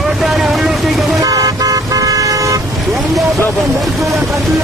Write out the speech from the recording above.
ஓட்டாளி உள்ளிட்டு கவனம். எங்க.